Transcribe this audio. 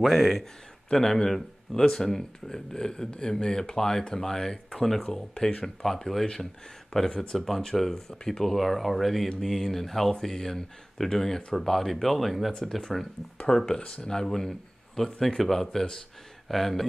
Way, then I'm going to listen. It may apply to my clinical patient population. But if it's a bunch of people who are already lean and healthy and they're doing it for bodybuilding, that's a different purpose. And I wouldn't think about this. And